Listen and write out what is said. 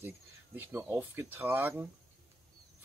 Nicht nur aufgetragen.